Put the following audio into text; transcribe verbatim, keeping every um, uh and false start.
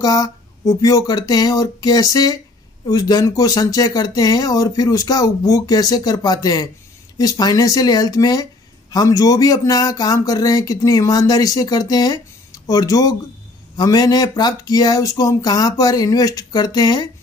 का उपयोग करते हैं और कैसे उस धन को संचय करते हैं और फिर उसका उपभोग कैसे कर पाते हैं। इस फाइनेंशियल हेल्थ में हम जो भी अपना काम कर रहे हैं कितनी ईमानदारी से करते हैं और जो हमने प्राप्त किया है उसको हम कहाँ पर इन्वेस्ट करते हैं।